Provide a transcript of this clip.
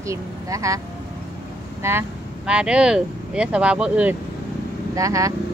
กินนะคะ นะ มาเด้อ อย่าสว่าบ่เอิ้นนะคะ